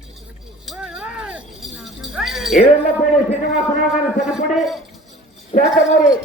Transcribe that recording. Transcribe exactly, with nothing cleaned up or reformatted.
ఈరల్లపూడి శ్రీనివాసరావు గారు, శనపడి, శాఖమూరి.